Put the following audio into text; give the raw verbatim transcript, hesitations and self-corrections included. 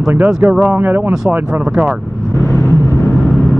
Something does go wrong, I don't want to slide in front of a car.